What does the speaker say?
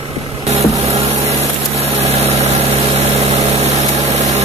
(no speech)